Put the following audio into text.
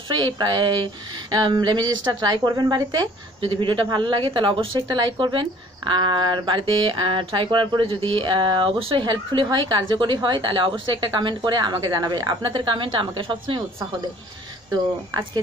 এই প্রায় রেমেডিসটা ট্রাই করবেন বাড়িতে। যদি ভিডিওটা ভালো লাগে তাহলে অবশ্যই একটা লাইক করবেন, আর বাড়িতে ট্রাই করার পরে যদি অবশ্যই হেল্পফুলি হয়, কার্যকরী হয়, তাহলে অবশ্যই একটা কমেন্ট করে আমাকে জানাবে। আপনাদের কমেন্ট আমাকে সবসময় উৎসাহ দেয়। তো আজকে।